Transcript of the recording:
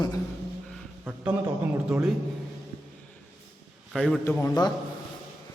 പെട്ടെന്ന് ടോക്കൺ കൊടുത്തോളി, കൈവിട്ട് പോണ്ട.